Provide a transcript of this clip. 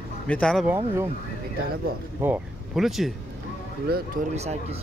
Metani bormi, yo'qmi? Metani bor. Bor. Pulichi? Puli 4800.